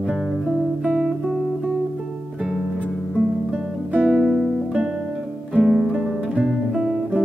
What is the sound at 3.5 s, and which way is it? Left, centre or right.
Music, centre.